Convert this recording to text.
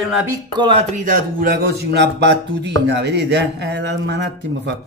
Una piccola tritatura così, una battutina, vedete? Un attimo fa.